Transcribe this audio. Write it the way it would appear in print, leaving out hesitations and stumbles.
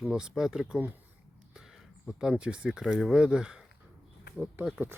Воно з Петриком. От там ті всі краєвиди. От так от.